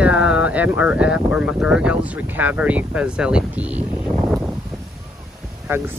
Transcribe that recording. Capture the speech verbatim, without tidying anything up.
Uh, M R F or Materials Recovery Facility. Hags.